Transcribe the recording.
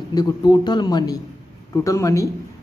देखो total money.